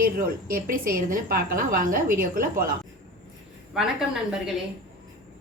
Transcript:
Role எப்படி செய்கிறதுன்னு பார்க்கலாம். வாங்க வீடியோக்குள்ளே போகலாம். வணக்கம் நண்பர்களே.